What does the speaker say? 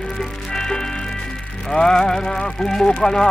Era comme 'o canale.